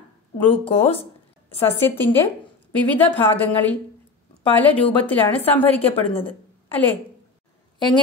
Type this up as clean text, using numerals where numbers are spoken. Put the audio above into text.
Glucose സസ്യത്തിന്റെ വിവിധ ഭാഗങ്ങളിൽ പല രൂപത്തിലാണ് സംഭരിക്കപ്പെടുന്നത്, അല്ലേ?